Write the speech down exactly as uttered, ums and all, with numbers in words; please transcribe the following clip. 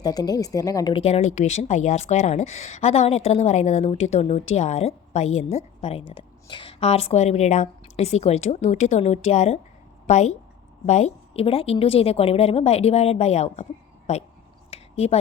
വൃത്തത്തിന്റെ വിസ്തീർണം കണ്ടുപിടിക്കാനുള്ള equation pi R square ആണ്. അതാണ് എത്ര എന്ന് പറയുന്നത്? നൂറ്റി തൊണ്ണൂറ്റി ആറ് പൈ എന്ന് പറയുന്നത്. ആർ സ്ക്വയർ ഇവിടെ ഇടാം. Is equal to നൂറ്റി തൊണ്ണൂറ്റി ആറ് പൈ ബൈ, ഇവിടെ ഇൻറ്റു ചെയ്തേക്കുവാണ്, ഇവിടെ വരുമ്പോൾ by divided by ആവും. അപ്പം പൈ, ഈ പൈ.